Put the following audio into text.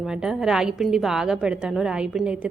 అనమాట. రాగిపిండి బాగా పెడతాను. రాగిపిండి అయితే.